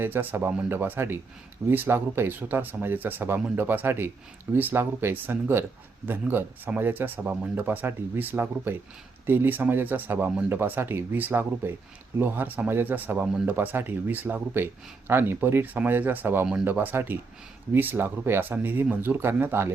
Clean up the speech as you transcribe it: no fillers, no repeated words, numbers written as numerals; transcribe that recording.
समाजाच्या सभामंडपासाठी 20 लाख रुपये, सुतार समाजाच्या सभामंडपासाठी 20 लाख रुपये, सनगर धनगर समाजाच्या सभामंडपासाठी 20 लाख रुपये, तेली समाजाच्या सभामंडपासाठी 20 लाख रुपये, लोहार समाजाच्या सभामंडपासाठी 20 लाख रुपये आणि परीट समाजाच्या सभामंडपासाठी 20 लाख रुपये असा निधी मंजूर करण्यात आले.